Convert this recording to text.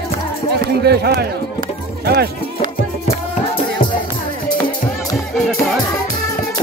एकछिन शाबास, शाबास।